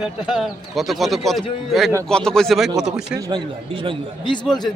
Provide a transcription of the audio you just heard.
কত কত কত কত কইছে ভাই, কত কইছে? 20 বলছে।